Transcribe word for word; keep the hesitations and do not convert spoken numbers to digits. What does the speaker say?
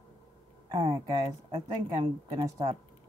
Alright guys, I think I'm gonna stop.